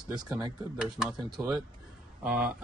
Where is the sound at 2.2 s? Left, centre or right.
Centre.